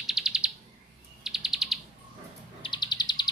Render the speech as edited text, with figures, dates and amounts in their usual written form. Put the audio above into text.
(no speech)